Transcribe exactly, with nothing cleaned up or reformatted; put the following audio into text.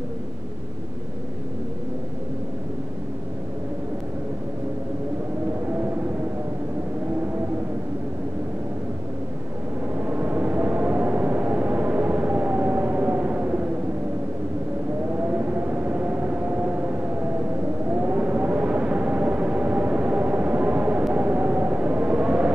(no speech)